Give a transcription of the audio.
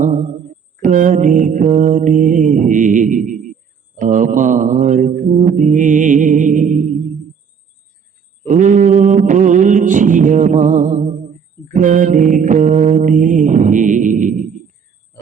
গানে গানে আমার তুমি। ও বলছি আমার গানে গানে।